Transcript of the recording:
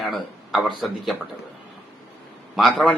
അവർ ശ്രദ്ധിക്കപ്പെട്ടത്. മാത്രമല്ല,